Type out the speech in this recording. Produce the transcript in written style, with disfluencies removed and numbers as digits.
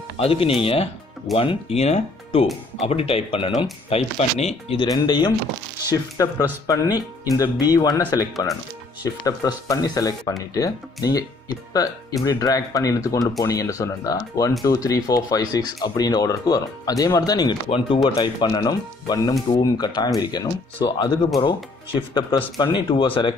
அதுக்கு நீங்கள் 1 இங்கே 2 அப்படி டைப் பண்ணணும். டைப் பண்ணி இது ரெண்டையும் ஷிஃப்ட்டை ப்ரெஸ் பண்ணி இந்த B1 select பண்ணணும். ஷிஃப்ட்டை ப்ரெஸ் பண்ணி செலக்ட் பண்ணிவிட்டு நீங்கள் இப்போ இப்படி ட்ராக் பண்ணி இழுத்து கொண்டு போனீங்கன்னு சொன்னா 1 2 3 4 5 6 அப்படின்ற ஆர்டருக்கு வரும். அதே மாதிரி தான் நீங்கள் 1 2 டைப் பண்ணணும். 1 2 கட்டாயம் இருக்கணும். ஸோ அதுக்கு பிறகு ஷிஃப்ட்டை ப்ரெஸ் பண்ணி 2 செலக்ட்.